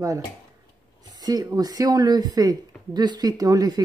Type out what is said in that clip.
Voilà. Si on le fait de suite et on le fait.